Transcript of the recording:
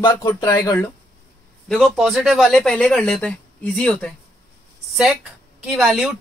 बार खुद ट्राई कर लो। देखो पॉजिटिव वाले पहले कर लेते हैं, इजी होते हैं। सेक की वैल्यू।